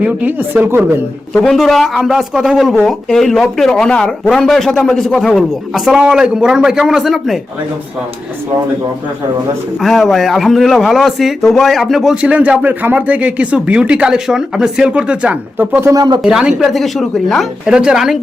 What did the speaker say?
Beauty sell করবেন। তো বন্ধুরা, আমরা আজ কথা বলবো এই লফটের অনার বোরহান ভাইয়ের সাথে, আমরা কিছু কথা বলবো। আসসালামু আলাইকুম বোরহান ভাই, কেমন আছেন আপনি? ওয়ালাইকুম আসসালাম। আসসালামু আলাইকুম, আপনারা সবাই ভালো আছেন? হ্যাঁ ভাই, আলহামদুলিল্লাহ ভালো আছি। তো ভাই, আপনি বলছিলেন যে আপনার খামার থেকে কিছু বিউটি কালেকশন আপনি সেল করতে চান। তো প্রথমে আমরা রানিং পেয়ার থেকে শুরু করি না? এটা হচ্ছে রানিং।